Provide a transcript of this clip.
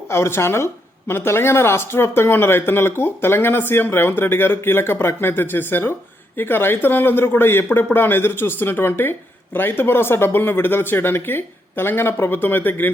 Our channel. మన తెలంగాణ రాష్ట్ర వ్యాప్తంగా ఉన్న రైతన్నలకు తెలంగాణ సీఎం రేవంత్ రెడ్డి గారు కీలక ప్రకటన అయితే చేశారు. ఇక రైతన్నలందరూ కూడా ఎప్పుడెప్పుడు అని ఎదురు చూస్తున్నటువంటి రైతు భరోసా డబ్బులను విడుదల చేయడానికి తెలంగాణ ప్రభుత్వం అయితే గ్రీన్